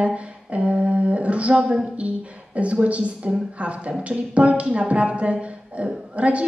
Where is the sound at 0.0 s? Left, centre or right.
Right.